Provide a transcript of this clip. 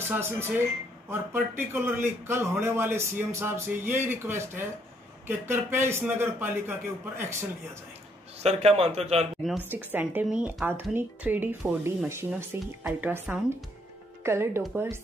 प्रशासन से और पर्टिकुलरली कल होने वाले सीएम साहब से यही रिक्वेस्ट है कि कृपया इस नगर पालिका के ऊपर एक्शन लिया जाए। सर क्या मानते हो? डायग्नोस्टिक सेंटर में आधुनिक 3D 4D मशीनों से अल्ट्रासाउंड, कलर डॉपलर।